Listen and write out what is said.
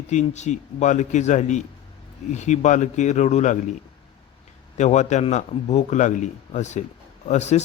अदितींची बालके झाली. ही बालके रडू लागली तेव्हा त्यांना भूक लागली असेल असे.